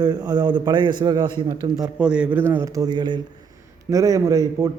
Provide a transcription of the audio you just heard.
அதாவது பழைய சிவகாசி மற்றும் தற்போதைய விருதுநகர் தொகுதிகளில் நிறைய முறை போட்டி.